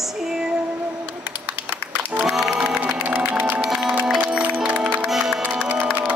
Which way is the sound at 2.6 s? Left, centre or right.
Right.